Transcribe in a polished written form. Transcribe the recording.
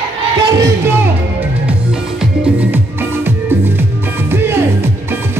¡Qué rico! ¡Sigue!